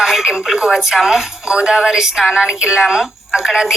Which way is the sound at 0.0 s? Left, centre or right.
Centre.